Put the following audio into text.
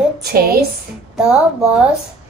Chase the balls.